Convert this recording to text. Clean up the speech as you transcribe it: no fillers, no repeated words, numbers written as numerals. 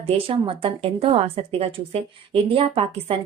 దేశం మొత్తం ఎంతో ఆసక్తిగా చూసే ఇండియా పాకిస్తాన్.